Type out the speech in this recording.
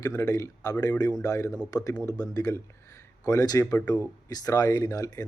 ിടയിൽ അവിടെ ഇവിടെ ഉണ്ടായിരുന്ന 33 ബന്ദികൾ കൊല ചെയ്യപ്പെട്ടു ഇസ്രായേലിനാൽ.